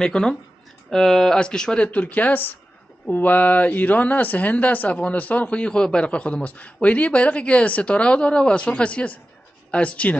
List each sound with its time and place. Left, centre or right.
0.0 s speech: centre
1.9 s speech: left